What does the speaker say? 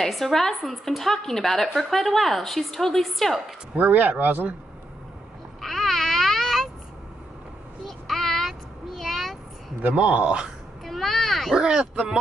So Roslyn's been talking about it for quite a while. She's totally stoked. Where are we at, Roslyn? At the mall. The mall. We're at the